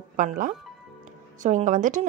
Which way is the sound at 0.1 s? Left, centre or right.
Right.